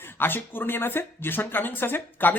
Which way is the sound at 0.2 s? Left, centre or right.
Left.